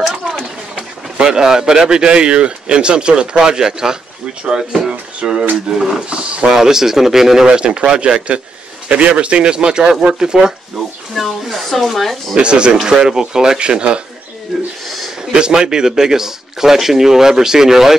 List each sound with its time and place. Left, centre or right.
0.7 s speech: right
6.5 s speech: centre
7.4 s speech: right
11.1 s speech: centre
12.4 s speech: right
15.3 s speech: right